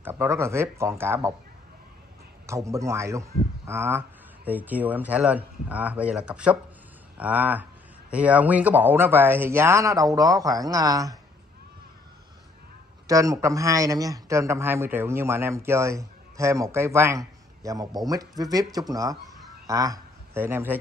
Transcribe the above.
Cặp đó rất là VIP, còn cả bọc thùng bên ngoài luôn. Thì chiều em sẽ lên. Bây giờ là cặp sub. Thì nguyên cái bộ nó về thì giá nó đâu đó khoảng trên 120 anh em nha, trên 120 triệu. Nhưng mà anh em chơi thêm một cái vang và một bộ mic VIP VIP chút nữa, thì anh em sẽ.